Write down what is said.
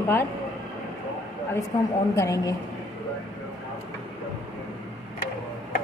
बाद अब इसको हम ऑन करेंगे।